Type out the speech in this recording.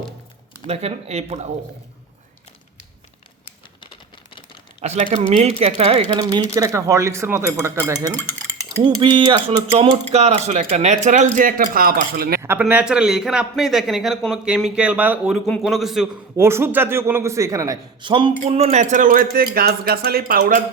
দেখেন এই আসলে একটা মিল্ক, একটা এখানে মিল্কের একটা হরলিক্সের মতো এই প্রোডাক্টটা দেখেন, খুবই আসলে চমৎকার, আসলে একটা ন্যাচারাল যে একটা ভাব, আসলে আপনি ন্যাচারালি এখানে আপনিই দেখেন, এখানে কোনো কেমিক্যাল বা ওইরকম কোনো কিছু ওষুধ জাতীয় কোনো কিছু এখানে নাই, সম্পূর্ণ ন্যাচারাল ওয়েতে গাছগাছালি পাউডার।